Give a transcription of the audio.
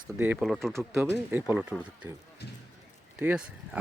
দিয়ে এই প্লটও ঢুকতে হবে, এই প্লটও ঢুকতে হবে, ঠিক আছে।